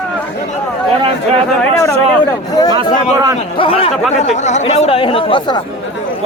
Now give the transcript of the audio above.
মাছটা করান, মাছটা ফাঁকে। এটা উড়াও, এখানে।